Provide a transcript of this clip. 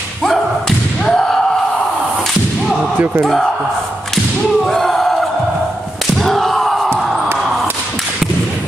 Oddio Cristo.